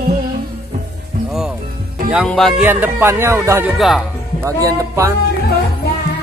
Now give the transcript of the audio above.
Oh, yang bagian depannya udah juga. Bagian depan.